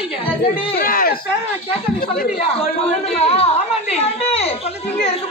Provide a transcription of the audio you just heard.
என்னடி? பேரை கேட்ட நீ சொல்லுவியா? சொல்லுவேன்டி. ஆமாண்டி. இங்க.